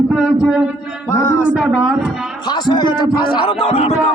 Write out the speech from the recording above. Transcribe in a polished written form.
হয়েছে মধুমিতা দাস। ফার্স্ট হয়ে গেছে, ফার্স্ট। আরো দৌড়, আরো দৌড়।